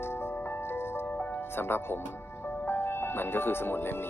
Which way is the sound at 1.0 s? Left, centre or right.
Left.